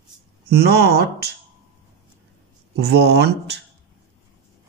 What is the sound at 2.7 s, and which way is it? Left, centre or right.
Speech, right.